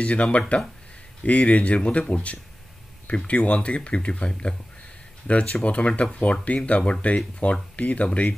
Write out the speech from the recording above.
যে নাম্বারটা এই রেঞ্জের মধ্যে পড়ছে 51 থেকে 55। দেখো, এটা হচ্ছে প্রথমেরটা 14, তারপরটা 40, তারপরে।